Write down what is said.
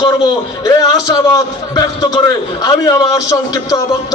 করব, এ আশাবাদ ব্যক্ত করে আমি আমার সংক্ষিপ্ত বক্তব্য।